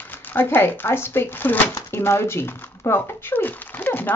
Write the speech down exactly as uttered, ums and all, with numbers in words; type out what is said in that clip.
Okay, I speak fluent emoji. Well, actually, I don't know.